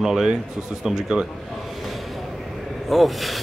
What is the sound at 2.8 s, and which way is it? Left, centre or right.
Speech, centre.